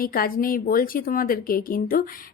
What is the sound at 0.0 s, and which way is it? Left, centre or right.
Speech, left.